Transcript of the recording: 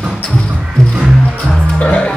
All right.